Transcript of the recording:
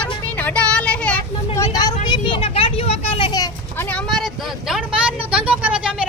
દારૂ પીને હડા હાલે છે તો દારૂ પી પીને ગાડીઓ હકાલે છે અને અમારે જણ બહારનો ધંધો કરવા જાય અમે.